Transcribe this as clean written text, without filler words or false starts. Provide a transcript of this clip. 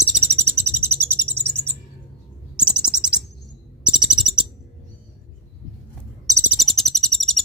(no speech)